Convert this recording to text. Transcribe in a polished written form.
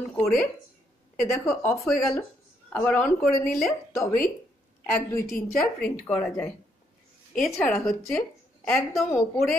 করে এ দেখো অফ হয়ে গেল, আবার অন করে নিলে তবেই 1 2 3 4 প্রিন্ট করা যায়। এছাড়া হচ্ছে একদম ওপরে।